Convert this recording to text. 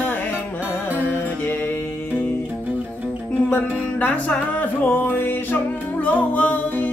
Em về. Mình đã xa rồi sông Lô ơi.